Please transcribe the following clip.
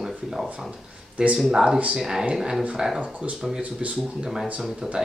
Ohne viel Aufwand. Deswegen lade ich Sie ein, einen Freitauchkurs bei mir zu besuchen, gemeinsam mit der